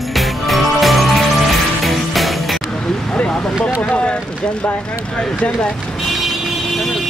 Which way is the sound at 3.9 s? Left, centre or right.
Left.